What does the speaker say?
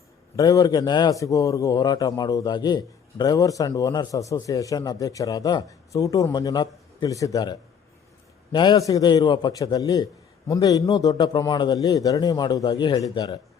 ಡ್ರೈವರ್ಗೆ ನ್ಯಾಯ ಸಿಗುವವರೆಗೂ ಹೋರಾಟ ಮಾಡುವುದಾಗಿ drivers and owners association ಅಧ್ಯಕ್ಷರಾದ ಸುಗಟೂರು ಮಂಜುನಾಥ್ ತಿಳಿಸಿದ್ದಾರೆ. ನ್ಯಾಯ ಸಿಗದೇ ಇರುವ ಪಕ್ಷದಲ್ಲಿ ಮುಂದೆ ಇನ್ನೂ ದೊಡ್ಡ ಪ್ರಮಾಣದಲ್ಲಿ ಧರಣಿ ಮಾಡುವುದಾಗಿ ಹೇಳಿದ್ದಾರೆ.